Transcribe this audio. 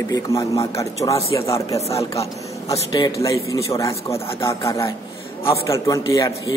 भीख मांग मांग कर 84,000 रुपया साल का state life insurance को अदा कर रहा है। After 20 years he